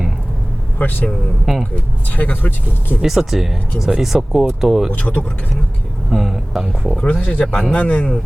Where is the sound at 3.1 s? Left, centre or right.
Centre.